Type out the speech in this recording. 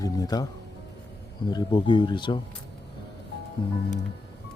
입니다. 오늘이 목요일이죠.